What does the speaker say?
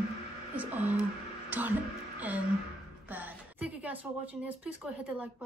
It's all done and bad. Thank you guys for watching this. Please go ahead and like button.